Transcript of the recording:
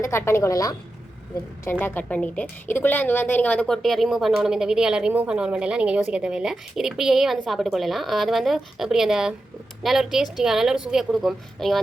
Cut பண்ணிக்கொள்ளலாம். இது ரெண்டாக cut பண்ணிவிட்டு இதுக்குள்ளே வந்து நீங்கள் வந்து கொட்டையை ரிமூவ் பண்ணணும், இந்த விதையால் ரிமூவ் பண்ணணும் எல்லாம் நீங்கள் யோசிக்க தேவையில்லை. இது இப்படியே வந்து சாப்பிட்டு கொள்ளலாம். அது வந்து இப்படி அந்த நல்ல ஒரு டேஸ்டியாக நல்ல ஒரு சுவையை கொடுக்கும். நீங்கள்.